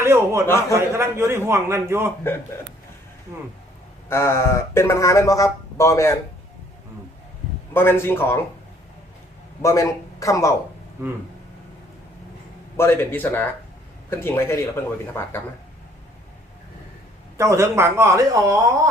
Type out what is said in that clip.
เร็วโหดเนาะ ข่อยกำลังอยู่ในห่วงนั่นอยู่ เป็นปัญหาแม่นบ่ครับ บ่แม่น บ่แม่นสิ่งของ บ่แม่นคำเว้า บ่ได้เป็นปริศนา เพิ่นทิ้งไว้แค่นี้แล้วเพิ่นก็ไปบิณฑบาตกลับมา เจ้าถึงบางอ้อเลย อ๋อ